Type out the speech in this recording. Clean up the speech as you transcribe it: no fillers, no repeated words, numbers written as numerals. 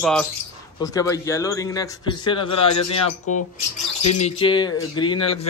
पास। उसके बाद yellow ring necks फिर से नज़र आ जाते हैं आपको। फिर नीचे ग्रीन।